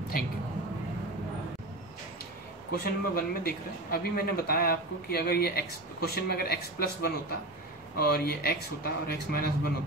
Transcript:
Thank you. Question number 1 में देख रहे हैं, अभी मैंने बताया आपको कि अगर ये x question में अगर x plus 1 होता और ये x होता और x minus 1 होता।